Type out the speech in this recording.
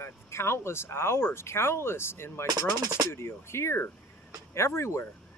Countless hours, countless in my drum studio, here, everywhere.